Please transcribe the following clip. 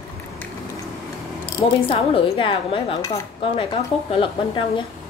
Mô pin sóng lưỡi gà của máy vẫn còn. Con này có cốt trợ lực bên trong nha.